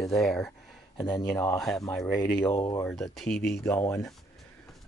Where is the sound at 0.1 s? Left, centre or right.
Centre.